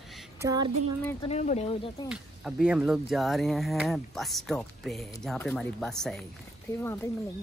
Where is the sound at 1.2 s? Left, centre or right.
Left.